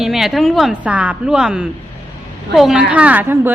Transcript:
นี่แม่ทั้งรวมสาบรวมโครงหลังคาทั้งเบิด